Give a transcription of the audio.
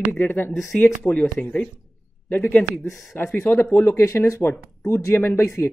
Be greater than this Cx pole you are saying, right? That you can see this, as we saw, the pole location is what? 2 GMN by Cx.